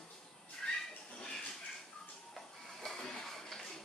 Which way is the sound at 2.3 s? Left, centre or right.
Centre.